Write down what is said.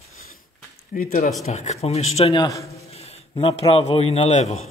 I teraz tak, pomieszczenia na prawo i na lewo.